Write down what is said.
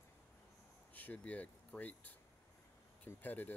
Should be a great competitive.